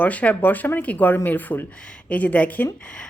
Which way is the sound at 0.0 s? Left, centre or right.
Left.